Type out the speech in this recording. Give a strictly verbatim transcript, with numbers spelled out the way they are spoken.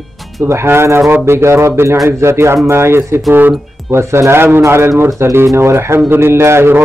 Subhana rabbika rabbil izzati amma yasifun wa salamun alal mursalin walhamdulillahi.